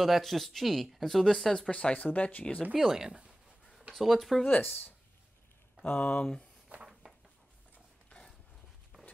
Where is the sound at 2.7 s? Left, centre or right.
Centre.